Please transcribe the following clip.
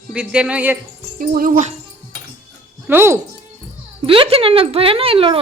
ಬಿದ್ದೇನೋ. ಇವ್ವ ಇವ್ವ, low, ಬೀಳ್ತೀನಿ ಅನ್ನೋದು ಭಯನೂ ಇಲ್ಲ ನೋಡು.